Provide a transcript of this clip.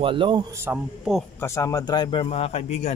8, 10 kasama driver mga kaibigan.